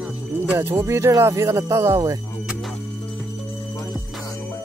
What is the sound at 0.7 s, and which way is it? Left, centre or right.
Speech, right.